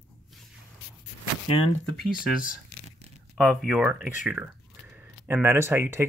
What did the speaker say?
And the pieces of your extruder. And that is how you take